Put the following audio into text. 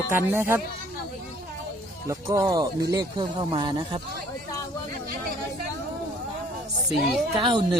กันนะครับ แล้วก็มีเลขเพิ่มเข้ามานะครับ 491